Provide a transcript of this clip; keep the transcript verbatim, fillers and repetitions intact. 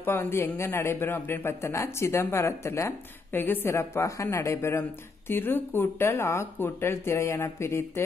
வந்து எங்கே நடைபெறும் அப்படின்னு பார்த்தோன்னா சிதம்பரத்தில் வெகு சிறப்பாக நடைபெறும். திரு கூட்டல் ஆ கூட்டல் திரை என பிரித்து.